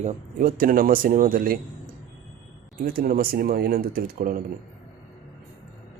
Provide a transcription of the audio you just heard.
ಇವತ್ತಿನ ನಮ್ಮ ಸಿನಿಮಾ ಏನೆಂದು ತಿಳಿದುಕೊಳ್ಳೋಣ ಬನ್ನಿ.